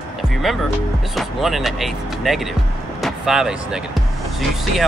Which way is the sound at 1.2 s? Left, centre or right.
Centre.